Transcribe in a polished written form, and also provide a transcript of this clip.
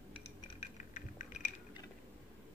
(no speech)